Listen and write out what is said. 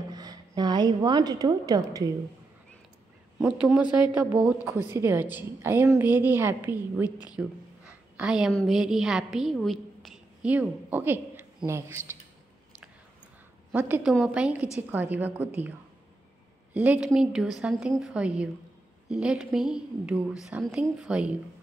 ନା, I want to talk to you. ମୁଁ ତୁମ ସହିତ ବହୁତ ଖୁସିରେ ଅଛି। I am very happy with you. I am very happy with you. Okay, next. ମୋତେ ତୁମ ପାଇଁ କିଛି କରିବାକୁ ଦିଅ। Let me do something for you. Let me do something for you.